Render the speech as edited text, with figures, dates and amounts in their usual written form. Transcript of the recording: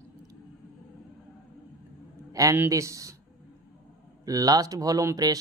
And this last volume press.